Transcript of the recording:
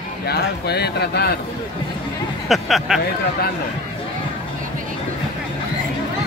Ya puede tratar. Puede ir tratando.